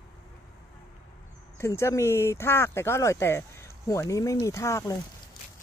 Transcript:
ถึงจะมีทากแต่ก็อร่อยแต่หัวนี้ไม่มีทากเลย